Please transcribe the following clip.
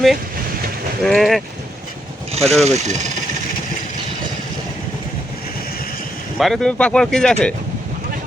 কত করে করছি? বাইরে তুমি পাক কি যাচ্ছে?